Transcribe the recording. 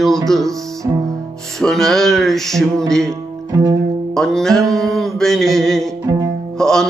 Yıldız söner şimdi. Annem beni.